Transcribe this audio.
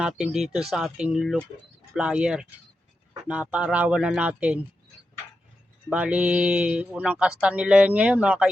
Natin dito sa ating loop flyer. Napaarawan na natin. Bali, unang kasta nila yan ngayon, mga.